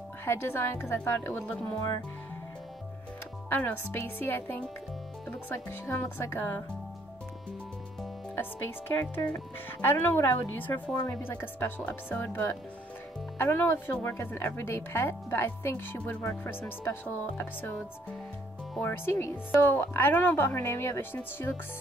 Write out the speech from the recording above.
Head design because I thought it would look more, I don't know, spacey, I think. It looks like, she kind of looks like a space character. I don't know what I would use her for, maybe like a special episode, but I don't know if she'll work as an everyday pet, but I think she would work for some special episodes or series. So I don't know about her name yet, but since she looks